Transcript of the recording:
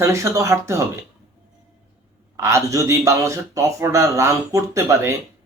সাথেও হারতে হবে। আর যদি বাংলাদেশের top order run করতে পারে,